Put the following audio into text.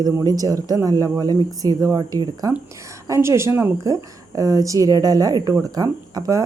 ഇതും കൂടി ചേർത്ത് നല്ലപോലെ മിക്സ് ചെയ്ത് വാട്ടിയെടുക്കാം. അതിനുശേഷം നമുക്ക് ചീരയുടെ ഇല ഇട്ട് കൊടുക്കാം. അപ്പോൾ